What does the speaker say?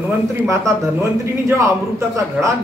धन्वंतरी, माता धन्वंतरीनी जेव्हा अमृताचा घडा.